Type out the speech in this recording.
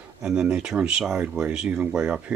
And then they turn sideways, even way up here.